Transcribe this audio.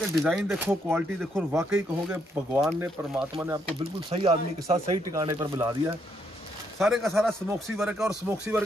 Design देखो, quality देखो, और वाकई कहोगे भगवान ने, परमात्मा ने आपको बिल्कुल सही आदमी के साथ सही ठिकाने पर मिला दिया। सारे का सारा स्मोक्सी वर्क है और स्मोक्सी वर्क।